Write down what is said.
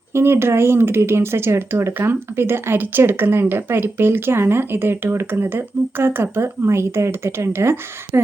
ഇനി dry ingredients ചേർത്ത് കൊടുക്കാം. അപ്പോൾ ഇത് അരിച്ചെടുക്കുന്നുണ്ട്. പരിപ്പയിലേക്കാണ് ഇത് ഇട്ട് കൊടുക്കുന്നത്. 3/4 കപ്പ് മൈദ എടുത്തിട്ടുണ്ട്.